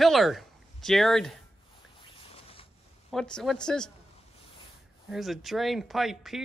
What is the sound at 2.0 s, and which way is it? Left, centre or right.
Rodents, left.